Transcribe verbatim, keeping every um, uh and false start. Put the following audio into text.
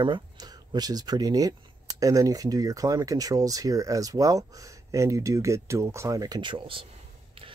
Which is pretty neat. And then you can do your climate controls here as well, and you do get dual climate controls.